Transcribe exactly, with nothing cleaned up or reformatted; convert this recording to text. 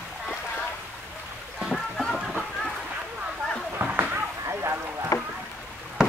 Thải ra luôn rồi.